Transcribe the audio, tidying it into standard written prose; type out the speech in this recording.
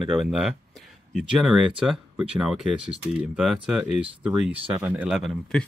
To go in there. Your generator, which in our case is the inverter, is 3, 7, 11 and 15.